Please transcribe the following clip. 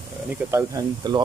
នេះក៏ទៅខាងត្រឡប់។